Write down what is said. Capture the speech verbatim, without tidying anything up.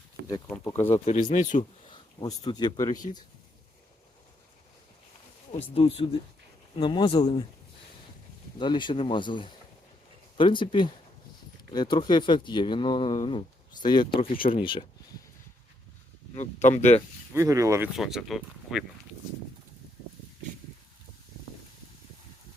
Як вам показати різницю? Ось тут є перехід. Ось до сюди намазали ми. Далі ще не мазали. В принципі, трохи ефект є, воно, ну, стає трохи чорніше. Ну, там, де вигоріло від сонця, то видно.